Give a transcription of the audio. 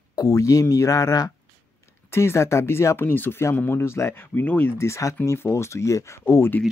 Kò yé mi rárá. Things that are busy happening in Sophia Momodu's life, we know it's disheartening for us to hear. Oh, Davido.